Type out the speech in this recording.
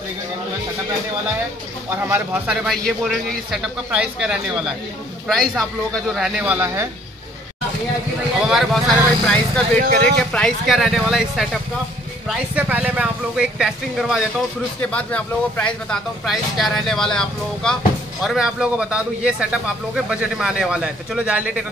पूरा सेटअप रहने वाला है। और हमारे बहुत सारे भाई ये बोल रहे हैं कि इस सेटअप का प्राइस क्या रहने वाला है। प्राइस आप लोगों का जो रहने वाला है, अब हमारे बहुत सारे भाई प्राइस का वेट करें कि प्राइस क्या रहने वाला है इस सेटअप का। प्राइस से पहले मैं आप लोगों को एक टेस्टिंग करवा देता हूँ, फिर उसके बाद मैं आप लोगों को प्राइस बताता हूँ प्राइस क्या रहने वाला है आप लोगों का। और मैं आप लोगों को बता दूँ ये सेटअप आप लोगों के बजट में आने वाला है। तो चलो ज़्यादा लेट।